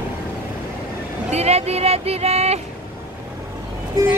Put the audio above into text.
धीरे धीरे धीरे।